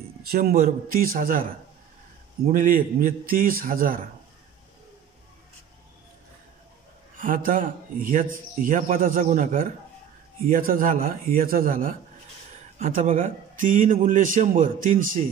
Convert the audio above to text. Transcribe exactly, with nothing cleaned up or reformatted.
शंभर तीस हजार गुणिले एक म्हणजे तीस हजार. आता ह्याच ह्या पदाचा गुणाकार याचा झाला, याचा झाला. आता बघा, तीन गुणिले शंभर तीनशे.